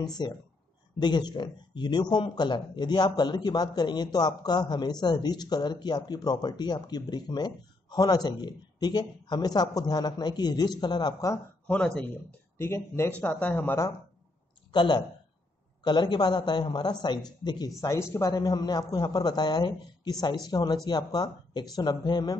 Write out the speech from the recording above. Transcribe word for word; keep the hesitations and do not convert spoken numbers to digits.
Shape. देखिए student, uniform colour, यदि आप कलर की बात करेंगे तो आपका हमेशा रिच कलर की आपकी प्रॉपर्टी आपकी ब्रिक में होना चाहिए, ठीक है। हमेशा आपको ध्यान रखना है कि रिच कलर आपका होना चाहिए, ठीक है। नेक्स्ट आता है हमारा कलर। कलर के बाद आता है हमारा साइज। देखिए साइज के बारे में हमने आपको यहाँ पर बताया है कि साइज क्या होना चाहिए आपका एक सौ नब्बे एम एम।